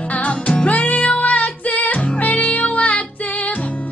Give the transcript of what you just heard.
I'm radioactive, radioactive.